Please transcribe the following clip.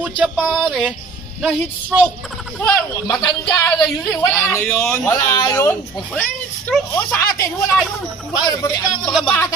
Putya pare, na heat stroke. Well, matanda na yun eh. Wala. Ano yun? Wala yun. Wala yung stroke. O, sa atin, wala yun. Pare, Mga bata.